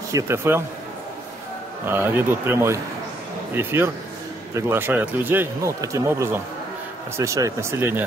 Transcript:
Хит ФМ ведут прямой эфир, приглашают людей, ну, таким образом освещает население.